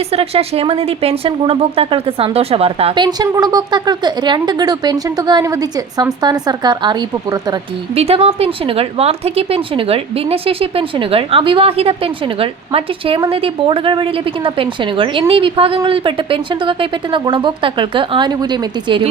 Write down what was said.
സുരക്ഷാ ക്ഷേമനിധി പെൻഷൻ ഗുണഭോക്താക്കൾക്ക് സന്തോഷ വാർത്ത. പെൻഷൻ ഗുണഭോക്താക്കൾക്ക് 2 ഗഡു പെൻഷൻ തുക അനുവദിച്ച് സംസ്ഥാന സർക്കാർ അറിയിപ്പ് പുറത്തിറക്കി. വിധവാ പെൻഷനുകൾ, വാർദ്ധക്യ പെൻഷനുകൾ, ഭിന്നശേഷി പെൻഷനുകൾ, അവിവാഹിത പെൻഷനുകൾ, മറ്റ് ക്ഷേമനിധി ബോർഡുകൾ വഴി ലഭിക്കുന്ന പെൻഷനുകൾ എന്നീ വിഭാഗങ്ങളിൽപ്പെട്ട് പെൻഷൻ തുക കൈപ്പറ്റുന്ന ഗുണഭോക്താക്കൾക്ക് ആനുകൂല്യം എത്തിച്ചേരും.